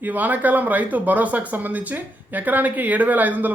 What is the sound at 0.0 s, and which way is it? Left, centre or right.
Speech, right.